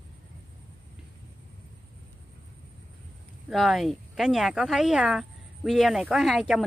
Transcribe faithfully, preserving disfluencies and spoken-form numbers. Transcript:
Rồi, cả nhà có thấy video này có hay cho mình.